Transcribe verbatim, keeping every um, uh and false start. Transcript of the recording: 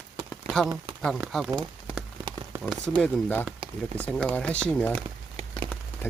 팡팡 하고 어, 스며든다, 이렇게 생각을 하시면 될.